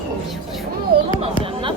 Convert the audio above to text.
Ama olamaz yani.